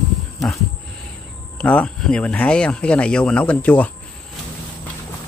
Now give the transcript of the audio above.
Đó, giờ mình hái mấy cái này vô mình nấu canh chua.